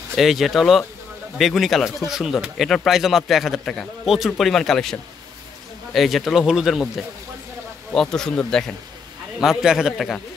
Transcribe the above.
এই যেটা হলো বেগুনি কালার, খুব সুন্দর, এটার প্রাইসও মাত্র 1000 টাকা। প্রচুর পরিমাণ কালেকশন। এই যেটা হলো হলুদের মধ্যে, কত সুন্দর দেখেন, মাত্র 1000 টাকা।